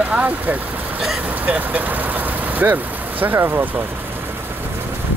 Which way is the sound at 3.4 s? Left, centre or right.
Right.